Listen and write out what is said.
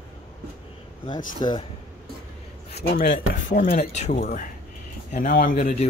That's the 4 minute tour. And now I'm going to do